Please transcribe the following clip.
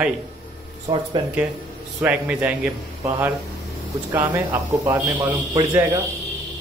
भाई शॉर्ट्स पहन के स्वैग में जाएंगे बाहर, कुछ काम है, आपको बाद में मालूम पड़ जाएगा।